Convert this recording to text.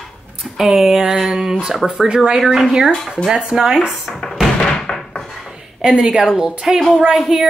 And a refrigerator in here, so that's nice. And then you got a little table right here.